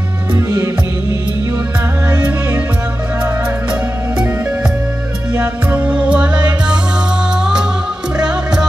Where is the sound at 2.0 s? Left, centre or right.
Centre.